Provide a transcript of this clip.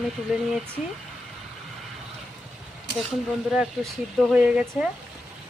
আমি তুলে নিয়েছি। দেখুন বন্ধুরা, একটু সিদ্ধ হয়ে গেছে।